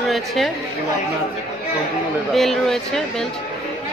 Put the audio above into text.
রয়েছে, বেল রয়েছে, বেল্ট।